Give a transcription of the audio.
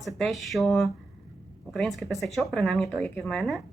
Це те, що український писачок, принаймні той, який в мене,